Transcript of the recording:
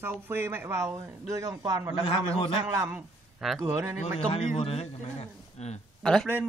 Sau phê mẹ vào đưa cho thằng Toàn và đằng nào mày không sang làm Hả? Cửa này mày cầm đi. Ừ. À đấy. Lên.